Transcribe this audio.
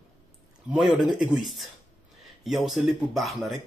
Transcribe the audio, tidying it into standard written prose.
Mooy yow da nga égoïste, yow sa lépp baax na rek.